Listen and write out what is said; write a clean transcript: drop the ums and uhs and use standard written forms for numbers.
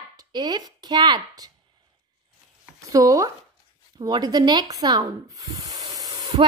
Is cat. So, what is the next sound? F.